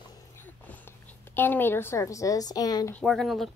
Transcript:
Animator services, and we're gonna look.